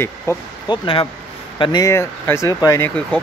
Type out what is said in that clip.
ครบครบนะครับคันนี้ใครซื้อไปนี่คือครบ